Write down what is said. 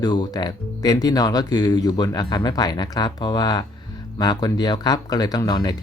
ดูแต่เต็นท์ที่นอนก็คืออยู่บนอาคารไม้ไผ่นะครับ เพราะว่า มาคนเดียวครับก็เลยต้องนอนใน